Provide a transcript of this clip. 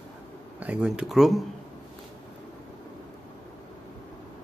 I go into Chrome.